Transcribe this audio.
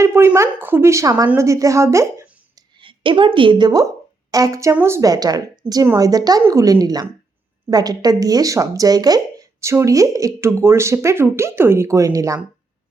এর পরিমাণ খুবই সামান্য দিতে হবে। এবার দিয়ে দেব 1 চামচ ব্যাটার, যে ময়দাটা আমি গুলে নিলাম। ব্যাটারটা দিয়ে সব জায়গায় ছড়িয়ে একটু গোল শেপের রুটি তৈরি করে নিলাম।